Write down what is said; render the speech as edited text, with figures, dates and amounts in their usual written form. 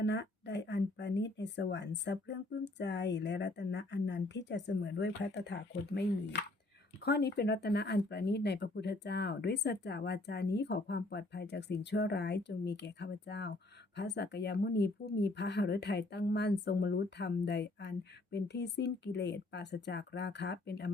นะใดอันประณีตในสวรรค์ ทรัพย์เครื่องปลื้มใจ และรัตนะอันนั้นที่จะเสมอด้วยพระตถาคตไม่มี ข้อนี้เป็นรัตนะอันประณีตในพระพุทธเจ้า ด้วยสัจจวาจานี้ขอความปลอดภัยจากสิ่งชั่วร้ายจงมีแก่ข้าพเจ้า พระศากยมุนีผู้มีพระหฤทัยตั้งมั่น ทรงบรรลุธรรมใดอันเป็นที่สิ้นกิเลส ปราศจากราคะเป็นอม